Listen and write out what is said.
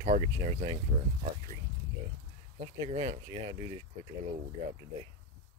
Targets and everything for archery. So y'all stick around and see how I do this quick little old job today.